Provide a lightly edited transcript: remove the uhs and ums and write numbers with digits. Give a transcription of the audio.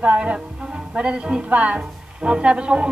Bui heb. Maar dat is niet waar, want ze hebben zo.